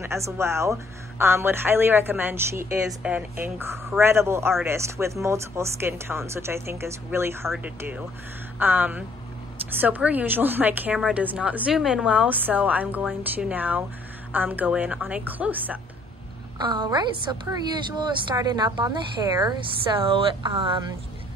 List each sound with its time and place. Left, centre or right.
0.0 s a woman's voice: centre
16.5 s speech: centre